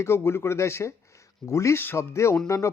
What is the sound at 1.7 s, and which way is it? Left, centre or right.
Speech, left.